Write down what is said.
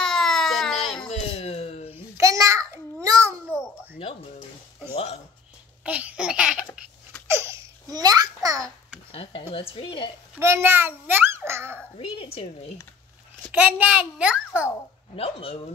Good night, moon. Good night, no more. No moon. Whoa. Good night, no. Okay, let's read it. Good night, no more. Read it to me. Good night, no more. No moon.